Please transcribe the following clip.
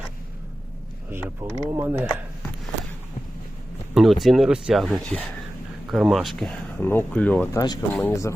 Вже поломане. Ну, ці не розтягнуті кармашки. Ну, кльова тачка мені.